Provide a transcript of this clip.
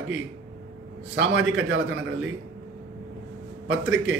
ಸಾಮಾಜಿಕ ಜಾಲತಾಣಗಳಲ್ಲಿ, ಪತ್ರಿಕೆ.